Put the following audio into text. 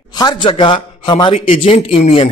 हर जगह हमारी agent union.